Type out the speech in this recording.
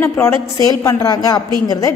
Product sale பண்ணுறாங்க அப்படிங்கிறத.